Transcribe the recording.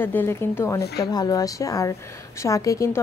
দিলে কিন্তু অনেকটা ভালো আসে। আর শাকে কিন্তু।